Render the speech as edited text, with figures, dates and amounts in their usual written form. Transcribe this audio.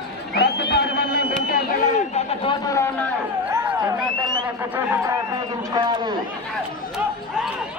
ప్రత్తిపాడు మండలం గుంటూరు జిల్లా పోటీలో ఉన్నాయి. చిన్న పిల్లలు ఒక్క చూపుతో ఉపయోగించుకోవాలి.